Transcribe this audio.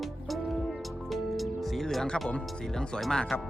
สีเหลืองครับผม สีเหลืองสวยมากครับ